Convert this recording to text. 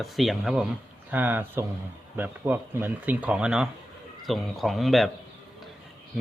เสี่ยงครับผม ถ้าส่งแบบพวกเหมือนสิ่งของอะเนาะ ส่งของแบบ